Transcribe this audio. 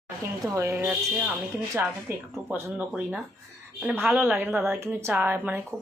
কিন্তু হয়ে গেছে। আমি কিন্তু চা খেতে একটু পছন্দ করি না, মানে ভালো লাগে না। দাদা কিন্তু চা মানে খুব।